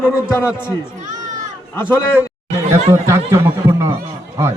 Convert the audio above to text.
অনুরোধ জানাচ্ছি। আসলে এত জাঁকজমকপূর্ণ হয়।